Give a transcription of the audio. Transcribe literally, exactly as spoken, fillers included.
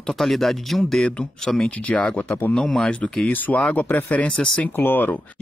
Totalidade de um dedo somente de água, tá bom? Não mais do que isso. Água, preferência sem cloro.